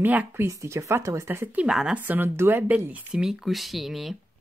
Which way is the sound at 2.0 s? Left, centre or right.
Right.